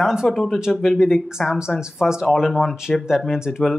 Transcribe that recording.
7422 chip will be the Samsung's first all-in-one chip. That means it will